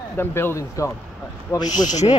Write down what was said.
Them buildings gone. Well, I mean, with them.